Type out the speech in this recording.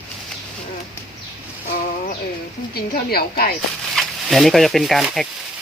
อ๋อเออเพิ่งกินข้าวเหนียวไก่ และนี่ก็จะเป็นการแพ็ค